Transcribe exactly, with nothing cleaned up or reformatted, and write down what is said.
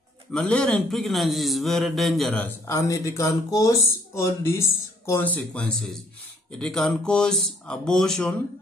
Malaria in pregnancy is very dangerous and it can cause all these consequences. It can cause abortion.